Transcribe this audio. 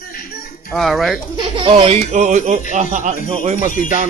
All right. Oh, he must be down.